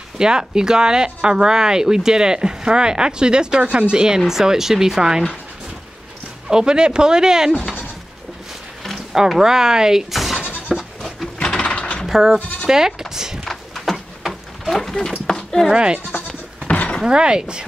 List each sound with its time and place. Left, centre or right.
0.2 s speech: centre
6.5 s speech: centre
9.1 s speech: centre
10.1 s goat: centre
11.4 s mechanisms: centre
12.1 s speech: centre
13.1 s a sound: centre
13.5 s a sound: centre
15.7 s speech: centre
16.6 s a sound: left
17.0 s speech: centre